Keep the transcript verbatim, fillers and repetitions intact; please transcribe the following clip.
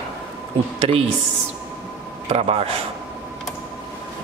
O três para baixo.